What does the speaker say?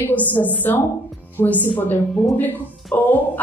Negociação com esse poder público ou